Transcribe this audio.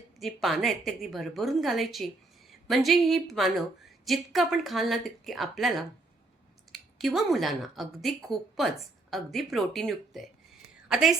जी पानं आहेत ते अगदी भरभरून घालायची. म्हणजे ही पानं जितकं आपण खाल ना तितके आपल्याला किंवा मुलांना अगदी खूपच अगदी प्रोटीनयुक्त आहे. आता हे.